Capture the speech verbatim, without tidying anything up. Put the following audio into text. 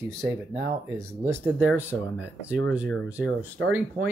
You save it now is listed there. So I'm at zero, zero, zero starting point.